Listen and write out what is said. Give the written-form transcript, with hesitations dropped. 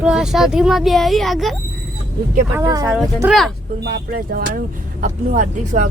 સાથીમાં બે આવી આગળ. વીકે પટેલ સાર્વજનિક સ્કૂલમાં આપણે જવાનું. આપનું હાર્દિક સ્વાગત.